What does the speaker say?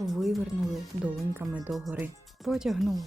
Вивернули долоньками догори. Потягнули.